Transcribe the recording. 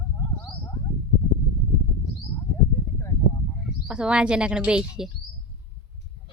પાછો વાંચે નાખને બેસીએ.